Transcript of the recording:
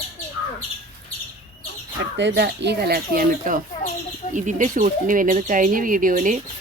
അടുത്തത് ഈ കലാത്തിയാണ് കേട്ടോ. ഇതിന്റെ ഷൂട്ടിന് വരുന്നത് കഴിഞ്ഞ വീഡിയോയിൽ.